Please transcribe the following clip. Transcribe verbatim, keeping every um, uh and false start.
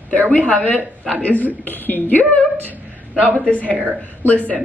There we have it. That is cute. Not with this hair. Listen,